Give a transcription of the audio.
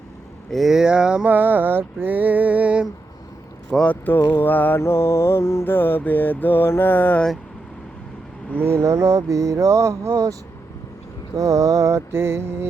এ আমার প্রেম কত আনন্দ বেদনায় মিলন বিরহ তটে।